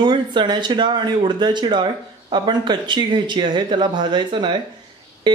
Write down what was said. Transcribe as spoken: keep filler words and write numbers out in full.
चण्याची डाळ आणि उडदाची डाळ आपण कच्ची घ्यायची आहे, त्याला भाजायचं नाही.